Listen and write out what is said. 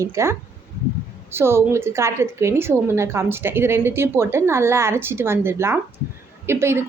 So உங்களுக்கு காட்டுறதுக்கு வேண்டி ஸோ முன்ன காமிச்சிட்டேன். இது ரெண்டுத்தையும் போட்டு நல்லா அரைச்சிட்டு வந்துடலாம். இப்போ இது.